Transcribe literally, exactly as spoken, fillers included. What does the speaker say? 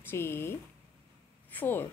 three, four.